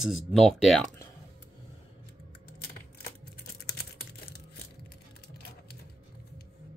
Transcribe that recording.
Is knocked out.